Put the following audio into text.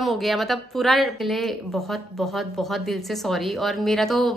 हो गया, मतलब पूरा के लिए बहुत बहुत बहुत दिल से सॉरी। और मेरा तो।